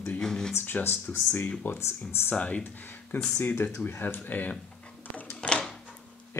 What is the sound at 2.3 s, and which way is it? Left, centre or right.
Speech, left.